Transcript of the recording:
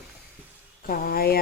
കായ.